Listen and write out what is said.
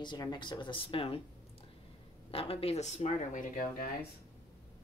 Easier to mix it with a spoon. That would be the smarter way to go, guys.